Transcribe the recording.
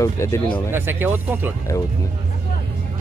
É dele não, né? Esse aqui é outro controle. É outro, né?